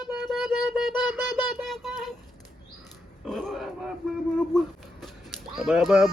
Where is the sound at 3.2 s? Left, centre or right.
Centre.